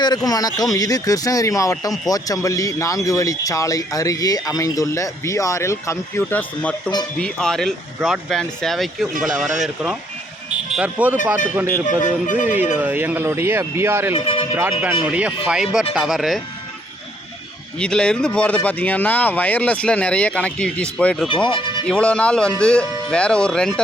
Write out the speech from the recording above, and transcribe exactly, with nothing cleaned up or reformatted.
அனைவருக்கும் வணக்கம். இது கிருஷ்ணகிரி மாவட்டம் போச்சம்பள்ளி நான்கு வழிச்சாலை அருகே அமைந்துள்ள விஆர்எல் கம்ப்யூட்டர்ஸ் மற்றும் விஆர்எல் பிராட்பேண்ட் சேவைக்கு உங்களை வரவேற்கிறோம். தற்போது பார்த்து கொண்டிருப்பது வந்து இது எங்களுடைய விஆர்எல் பிராட்பேண்டுடைய ஃபைபர் டவரு. இதில் இருந்து போகிறது பார்த்திங்கன்னா வயர்லெஸில் நிறைய கனெக்டிவிட்டிஸ் போயிட்டுருக்கும். இவ்வளோ நாள் வந்து வேறு ஒரு ரெண்டல்.